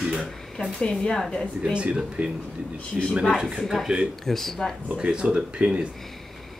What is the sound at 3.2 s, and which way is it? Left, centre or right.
Speech, centre.